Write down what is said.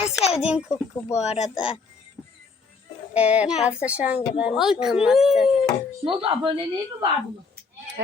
En sevdiğim koku bu arada. Pasta şu an gebermiş bulunmakta. Ne oldu, aboneliği mi var bunun?